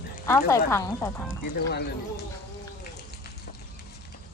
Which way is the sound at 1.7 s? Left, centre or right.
Left.